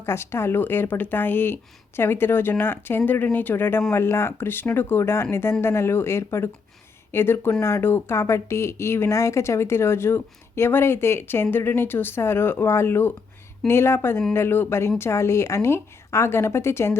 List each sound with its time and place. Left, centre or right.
0.0 s speech: left